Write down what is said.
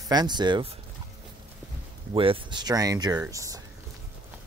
Offensive with strangers.